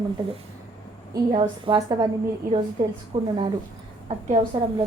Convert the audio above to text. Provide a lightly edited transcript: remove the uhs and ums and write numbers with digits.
ఉంటుంది. ఈ వాస్తవాన్ని మీరు ఈరోజు తెలుసుకున్నారు. అత్యవసరంలో.